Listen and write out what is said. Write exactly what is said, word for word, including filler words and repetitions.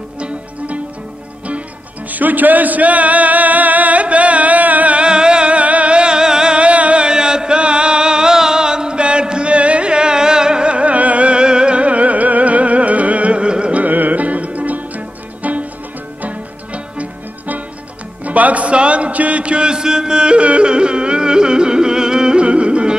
Şu köşede yatan dertliye bak sanki küsmüş.